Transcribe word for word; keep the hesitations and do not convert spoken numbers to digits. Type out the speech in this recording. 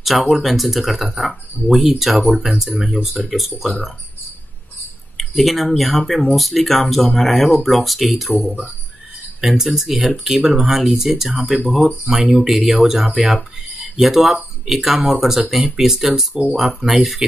Charcoal pencil से करता था वही चारकोल पेंसिल मैं यूज़ करके उसको कर रहा हूँ। लेकिन हम यहाँ पे मोस्टली काम जो हमारा है वो ब्लॉक्स के ही थ्रू होगा। पेंसिल्स की हेल्प केवल वहाँ लीजिए जहाँ पे बहुत माइन्यूट एरिया हो, जहाँ पे आप या तो आप एक काम और कर सकते हैं, पेस्टल्स को आप नाइफ के।